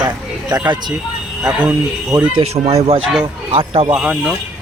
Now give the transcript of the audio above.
দেখাচ্ছি। এখন ঘড়িতে সময় বাজলো 8:52।